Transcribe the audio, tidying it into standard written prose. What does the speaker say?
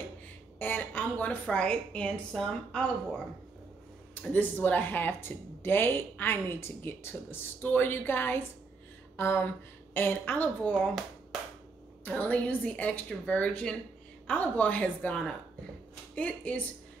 And I'm going to fry it in some olive oil. This is what I have today. I need to get to the store, you guys. And olive oil, I only use the extra virgin. Olive oil has gone up. It is